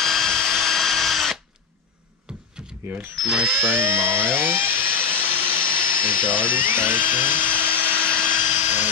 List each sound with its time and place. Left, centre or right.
0.0 s drill: centre
3.2 s speech: centre
3.6 s a sound: right